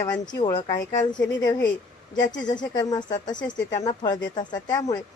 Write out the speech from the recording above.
देवांची ओळख आहे. कारण शनिदेव हे ज्याचे जसे कर्म असतात तसेच ते त्यांना फळ देत असतात. त्यामुळे.